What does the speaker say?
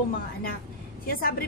Mga anak. Sinasabi.